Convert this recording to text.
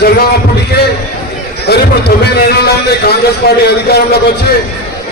జరగనప్పటికీ మరి ఇప్పుడు 9 నెలలు ఉంది కాంగ్రెస్ పార్టీ అధికారంలోకి వచ్చి.